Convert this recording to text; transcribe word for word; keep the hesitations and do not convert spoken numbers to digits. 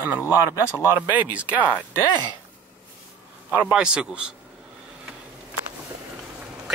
And a lot of, that's a lot of babies. God dang. A lot of bicycles.